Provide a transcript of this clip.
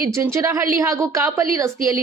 ಜುಂಜನಹಳ್ಳಿ ಹಾಗೂ ಕಾಪಲಿ ರಸ್ತೆಯಲ್ಲಿ.